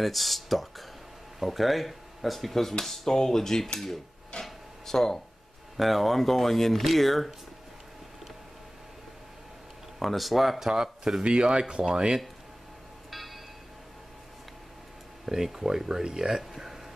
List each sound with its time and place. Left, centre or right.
0.0 s speech: centre
4.8 s speech: centre
5.8 s speech: centre
9.9 s speech: centre
10.7 s speech: centre
11.2 s speech: right
13.1 s a sound: centre
15.2 s speech: centre
16.0 s speech: right
16.3 s speech: centre